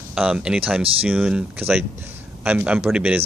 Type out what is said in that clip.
anytime soon, because I'm pretty